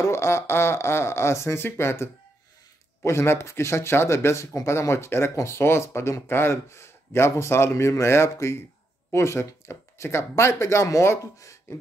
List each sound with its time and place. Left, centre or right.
0.0 s speech: left